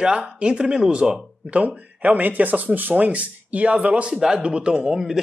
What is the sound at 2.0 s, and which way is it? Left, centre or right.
Speech, right.